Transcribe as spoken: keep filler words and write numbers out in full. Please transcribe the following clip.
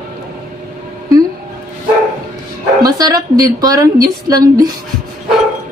Hmm? Masarap din. Parang juice lang din.